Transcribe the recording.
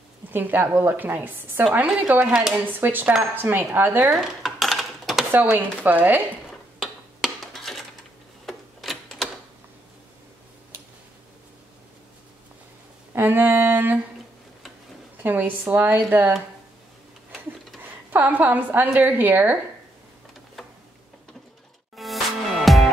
I think that will look nice. So I'm going to go ahead and switch back to my other sewing foot. And then can we slide the pom-poms under here?